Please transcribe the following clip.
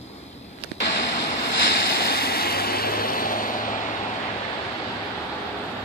(no speech)